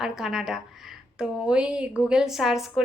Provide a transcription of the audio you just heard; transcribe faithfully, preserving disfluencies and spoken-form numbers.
আর Canada. তো ওই Google search করে।